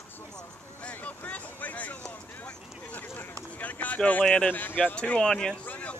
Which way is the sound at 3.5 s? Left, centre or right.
Left.